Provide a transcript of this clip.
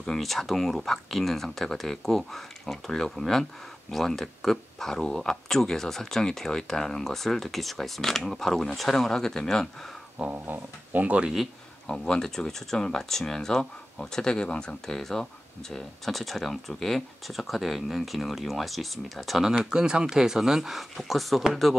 적용이 자동으로 바뀌는 상태가 되어 있고, 돌려보면 무한대급 바로 앞쪽에서 설정이 되어 있다는 것을 느낄 수가 있습니다. 그러니까 바로 그냥 촬영을 하게 되면 원거리 무한대 쪽에 초점을 맞추면서 최대 개방 상태에서 이제 천체 촬영 쪽에 최적화되어 있는 기능을 이용할 수 있습니다. 전원을 끈 상태에서는 포커스 홀드.